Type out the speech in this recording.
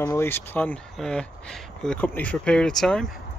On a lease plan with the company for a period of time.